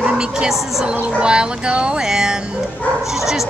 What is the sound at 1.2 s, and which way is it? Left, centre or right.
A woman's voice, centre.